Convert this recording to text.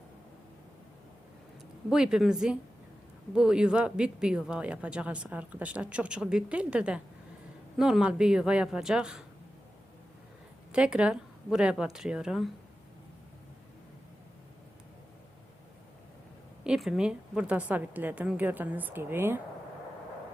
Bu ipimizi, bu yuva büyük bir yuva yapacağız arkadaşlar. Çok çok büyük değildir de normal bir yuva yapacak. Tekrar buraya batırıyorum. İpimi burada sabitledim gördüğünüz gibi.